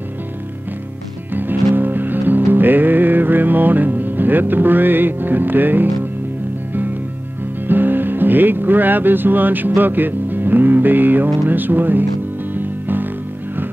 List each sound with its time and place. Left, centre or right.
1.3 s music: right
7.6 s music: right
11.4 s speech: right
12.5 s music: right